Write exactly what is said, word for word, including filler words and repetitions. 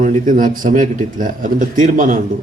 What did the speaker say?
ನಾಲ್ಕು ಸಮಯ ಕಿಟ್ಟಿತ್ಲೆ ಅದನ್ನ ತೀರ್ಮಾನ ಉಂಡು.